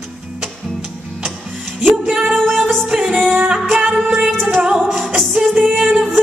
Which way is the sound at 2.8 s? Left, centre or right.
Centre.